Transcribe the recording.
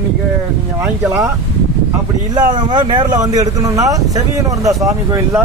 நீங்கள் வாங்கிக்கலாம். அப்படி இல்லாதவங்க நேரில் வந்து எடுக்கணும்னா செவியன் வந்த சுவாமி கோயிலில்.